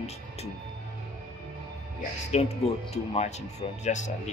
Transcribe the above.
2. Yes, don't go too much in front, just a little.